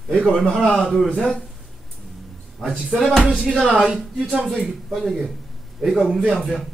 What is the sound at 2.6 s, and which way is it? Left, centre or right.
Speech, centre.